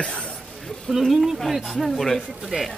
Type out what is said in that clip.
このニンニク砂漬けセットで。